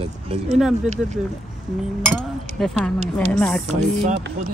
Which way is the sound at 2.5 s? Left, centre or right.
Centre.